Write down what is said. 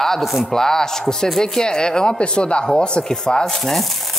Com plástico, você vê que é uma pessoa da roça que faz, né?